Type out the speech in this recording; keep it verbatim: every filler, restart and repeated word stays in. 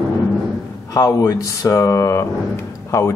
How it's uh, how.